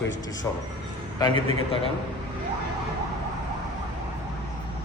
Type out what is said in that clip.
সহ। টাঙ্গির দিকে তাকান।